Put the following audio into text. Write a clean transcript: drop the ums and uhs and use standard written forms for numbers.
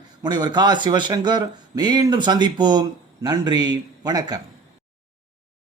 முனைவர் கா. சிவசங்கர். மீண்டும் சந்திப்போம். நன்றி, வணக்கம்.